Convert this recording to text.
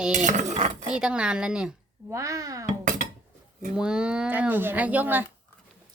นี่ตั้งนานแล้วเนี่ย ว้าว ว้าว จานใหญ่ๆ อ่ะ ยกมา